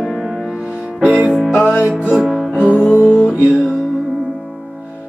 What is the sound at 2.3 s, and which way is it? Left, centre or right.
Music, right.